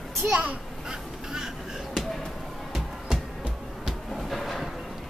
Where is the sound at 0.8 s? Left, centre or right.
Centre.